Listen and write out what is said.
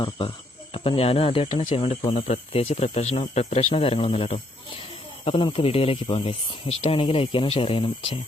ഉറപ്പാണ്. അപ്പം ഞാനും ആദ്യമായിട്ടാണ് ചെയ്യാൻ വേണ്ടി പോകുന്നത്. പ്രത്യേകിച്ച് പ്രിപ്പറേഷനോ കാര്യങ്ങളൊന്നുമില്ല കേട്ടോ. അപ്പോൾ നമുക്ക് വീഡിയോയിലേക്ക് പോകാം ഗൈസ്. ഇഷ്ടമാണെങ്കിൽ ലൈക്ക് ചെയ്യാനും ഷെയർ ചെയ്യാനും.